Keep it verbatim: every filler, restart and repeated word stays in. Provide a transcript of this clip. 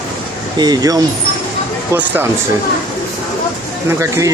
И идем по станции. Ну, как видите,